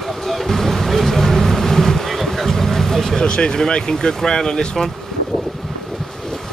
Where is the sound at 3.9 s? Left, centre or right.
Left.